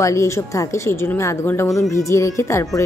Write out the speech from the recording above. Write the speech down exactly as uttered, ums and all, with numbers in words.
বালি এইসব থাকে, সেই জন্য আমি আধ ঘন্টা মতন ভিজিয়ে রেখে তারপরে।